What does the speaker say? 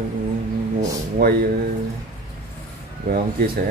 Quay và ông chia sẻ.